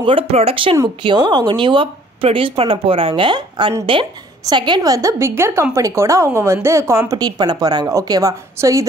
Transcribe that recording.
அவங்களோட ப்ரொடக்ஷன் முக்கியம், அவங்க நியூவாக ப்ரொடியூஸ் பண்ண போகிறாங்க. And then second வந்து பிக்கர் கம்பெனி கூட அவங்க வந்து காம்படிட் பண்ண போகிறாங்க. ஓகேவா? ஸோ இது.